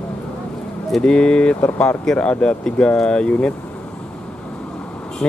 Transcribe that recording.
Jadi terparkir ada 3 unit. Ini.